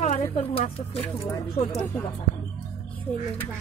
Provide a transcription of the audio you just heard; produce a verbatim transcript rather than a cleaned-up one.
তোর মাছ। শরীর।